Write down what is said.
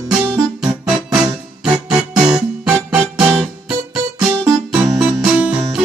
(no speech)